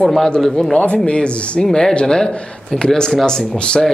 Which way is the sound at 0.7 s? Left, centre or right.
Left.